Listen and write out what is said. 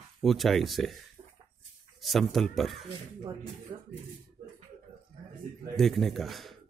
ऊंचाई से समतल पर देखने का।